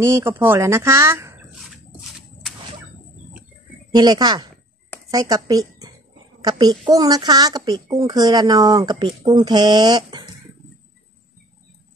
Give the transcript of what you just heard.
นี่ก็พอแล้วนะคะ นี่เลยค่ะ ใส่กะปิ กะปิกุ้งนะคะกะปิกุ้งเคยระนองกะปิกุ้งแท้